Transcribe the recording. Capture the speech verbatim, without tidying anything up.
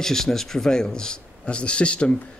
Righteousness prevails as the system.